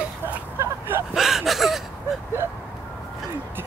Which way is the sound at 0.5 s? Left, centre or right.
Right.